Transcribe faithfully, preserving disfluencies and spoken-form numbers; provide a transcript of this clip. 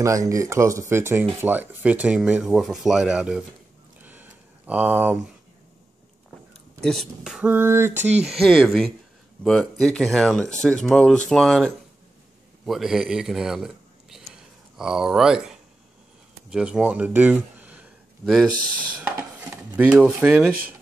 And I can get close to fifteen flight, fifteen minutes worth of flight out of it. Um, it's pretty heavy, but it can handle it. Six motors flying it. What the heck, it can handle it. All right. Just wanting to do this build finish.